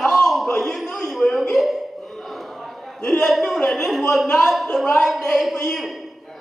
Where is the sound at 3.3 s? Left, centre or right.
Centre.